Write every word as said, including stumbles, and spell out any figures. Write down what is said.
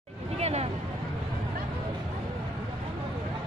ठीक है ना।